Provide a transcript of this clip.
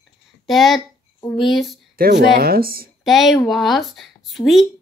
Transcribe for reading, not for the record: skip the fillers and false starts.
That was There was. They was sweet.